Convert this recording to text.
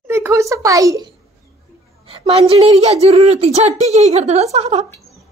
देखो सफाई, मांजने री क्या जरूरत ही, झाटी के ही कर देना सारा।